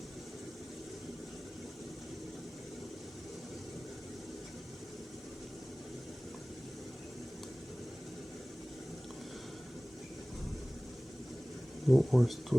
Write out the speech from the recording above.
Ну, ось тут.